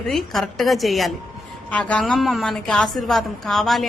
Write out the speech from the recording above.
కరెక్ట్గా చేయాలి. ఆ గంగమ్మ మనకి ఆశీర్వాదం కావాలి.